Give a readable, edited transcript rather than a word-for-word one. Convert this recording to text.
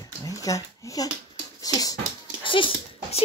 There you go. There you go. Sis. Sis.